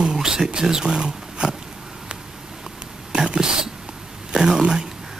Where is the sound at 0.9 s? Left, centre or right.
Right.